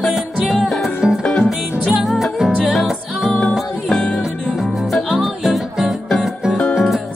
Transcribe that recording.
Enjoy, enjoy just all you do, all you do. 'Cause